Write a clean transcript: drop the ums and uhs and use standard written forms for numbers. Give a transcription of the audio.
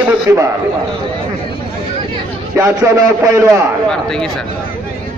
बुद्धिमान, त्याचं नाव पैलवान.